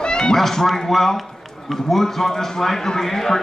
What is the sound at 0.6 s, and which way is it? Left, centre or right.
A man's voice, centre.